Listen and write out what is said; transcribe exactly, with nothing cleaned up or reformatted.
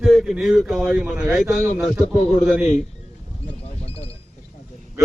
నీళ్లు కావాలి, మన రైతాంగం నష్టపోకూడదని.